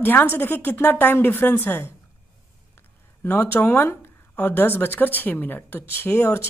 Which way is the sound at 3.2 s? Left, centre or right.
Left.